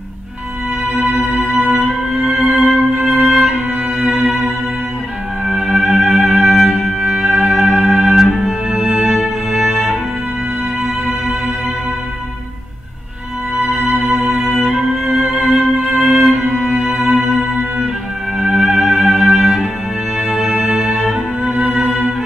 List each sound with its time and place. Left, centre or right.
0.9 s music: centre
7.0 s music: centre
8.6 s music: centre
9.1 s music: centre
13.7 s music: centre
18.4 s music: centre
21.5 s music: right